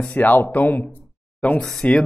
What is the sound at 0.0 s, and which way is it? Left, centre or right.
Speech, left.